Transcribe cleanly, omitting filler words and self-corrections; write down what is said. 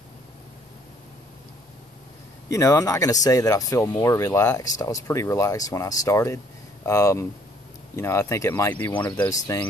You know, I'm not going to say that I feel more relaxed. I was pretty relaxed when I started. You know, I think it might be one of those things.